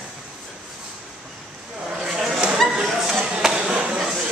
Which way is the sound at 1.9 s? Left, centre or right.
Centre.